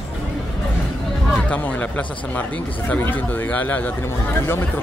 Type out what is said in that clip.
Estamos en la Plaza San Martín, que se está vistiendo de gala. Ya tenemos el kilómetro.